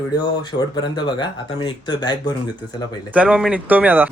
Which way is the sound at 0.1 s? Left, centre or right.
Centre.